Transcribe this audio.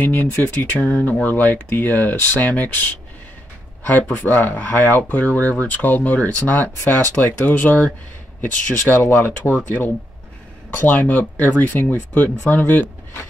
Pinion 50 turn or like the Samix high output or whatever it's called motor. It's not fast like those are. It's just got a lot of torque. It'll climb up everything we've put in front of it.